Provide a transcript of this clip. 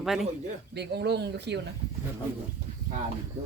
บัดนี้ เบรกองลงอยู่คิวนะ ผ่าน